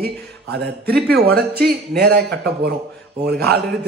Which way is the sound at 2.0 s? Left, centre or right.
Right.